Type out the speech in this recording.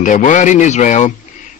There were in Israel